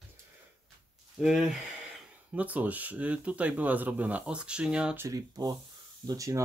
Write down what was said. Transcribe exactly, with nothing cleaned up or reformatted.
No cóż, tutaj była zrobiona oskrzynia, czyli po docinana.